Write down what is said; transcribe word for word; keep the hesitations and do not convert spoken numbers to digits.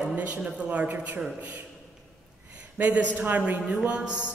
And mission of the larger church. May this time renew us.